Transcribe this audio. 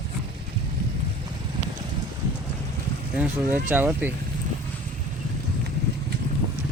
ભેંસો વેચાવ હતી.